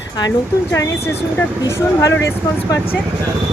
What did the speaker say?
আর নতুন চাইনিজ রেস্টুরেন্টটা ভীষণ ভালো রেসপন্স পাচ্ছে।